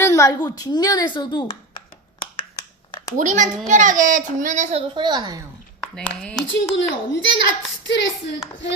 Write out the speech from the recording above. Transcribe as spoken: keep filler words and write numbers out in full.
말고 뒷면에서도. 오리만 특별하게 뒷면에서도 소리가 나요. 네. 이 친구는 언제나 스트레스.